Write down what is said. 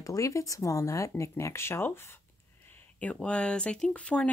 I believe it's walnut Niknak shelf. It was, I think,